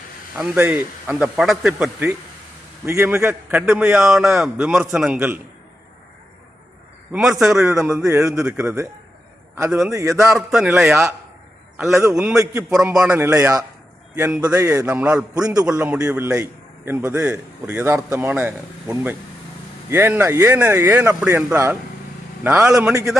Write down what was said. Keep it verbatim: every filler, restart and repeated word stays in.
அந்த அந்த படத்தை பற்றி மிக மிக கடுமையான விமர்சனங்கள் விமர்சகர்களிடமிருந்து எழுந்திருக்கிறது. அது வந்து யதார்த்த நிலையா அல்லது உண்மைக்கு புறம்பான நிலையா என்பதை நம்மளால் புரிந்து கொள்ள முடியவில்லை என்பது ஒரு யதார்த்தமான உண்மை. ஏன்னா ஏன் ஏன் அப்படி என்றால், நாலு மணிக்கு தான்.